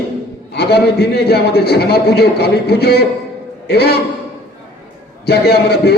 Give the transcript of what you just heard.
আগামী দিনে যে আমাদের শ্যামা পুজো, কালী পুজো এবং যাকে আমরা।